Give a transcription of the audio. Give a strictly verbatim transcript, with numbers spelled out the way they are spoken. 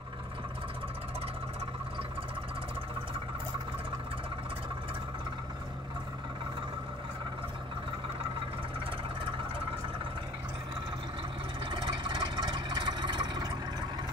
(no speech)